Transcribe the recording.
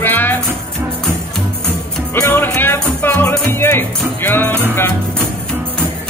Right. We're gonna have a ball and we ain't gonna cry.